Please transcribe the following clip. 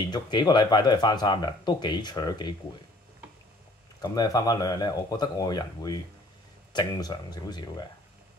連續幾個禮拜都係返3日，都幾扯幾攰。咁咧返2日咧，我覺得我個人會正常少少嘅。